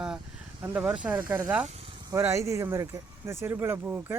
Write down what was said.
அந்த வருஷம் இருக்கிறதா ஒரு ஐதீகம் இருக்குது. இந்த சிறுபிள்ளை பூவுக்கு.